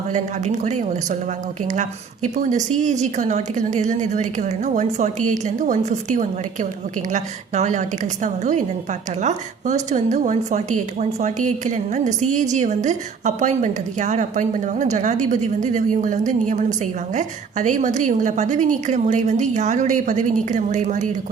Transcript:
காவலன் அப்படின்னு கூட இவங்களை சொல்லுவாங்க, ஓகேங்களா? இப்போ இந்த சிஏஜிக்கான ஆர்டிகல் வந்து எதுலேருந்து எது வரைக்கும் வரும்னா 148லேருந்து 151 வரைக்கும் வரும், ஓகேங்களா? நாலு ஆர்டிகல்ஸ் தான் வரும். என்னென்னு பார்த்தரலாம். ஃபர்ஸ்ட் வந்து 148. 148 கீழே என்னன்னா, இந்த சிஏஜியை வந்து அப்பாயிண்ட் பண்ணுறது யார் அப்பாயிண்ட் பண்ணுவாங்கன்னா, ஜனாதிபதி வந்து இதை இவங்களை வந்து நியமனம் செய்வாங்க. அதே மாதிரி இவங்களை பதவி நீக்கிற முறை வந்து யாருடைய பதவி நீக்கிற முறை மாதிரி இருக்கும்?